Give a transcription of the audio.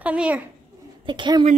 Come here. The camera.